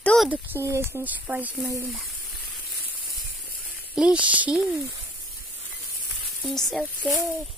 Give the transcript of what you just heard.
Tudo que a gente pode imaginar. Lixinho, não sei o quê.